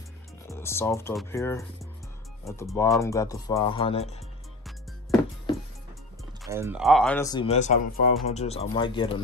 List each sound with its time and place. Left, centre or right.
0.5 s speech: centre
6.4 s speech: centre